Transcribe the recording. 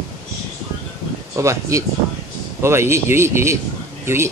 Bye bye, eat. Bye bye, you eat, you eat, you eat, you eat.